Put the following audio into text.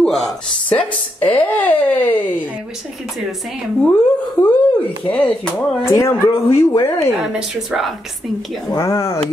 Sex A. I wish I could say the same. Woohoo! You can if you want. Damn, girl, who you wearing? Mistress Rocks, thank you. Wow, you